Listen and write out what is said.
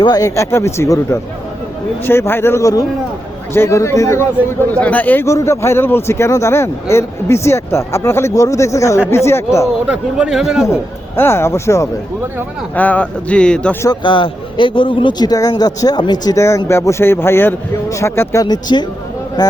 এবার একটা বিচি গরুটার, সেই ভাইরাল গরু, সেই গরুটির না, এই গরুটা ভাইরাল বলছি কেন জানেন? এর বিচি একটা, আপনার খালি গরু দেখছেন, বিচি একটা। ওটা কুরবানি হবে না? হ্যাঁ, অবশ্যই হবে। কুরবানি হবে না? জি দর্শক, এই গরুগুলো চিটাগাং যাচ্ছে। আমি চিটাগাং ব্যবসায়ী ভাইয়ের সাক্ষাৎকার নিচ্ছি।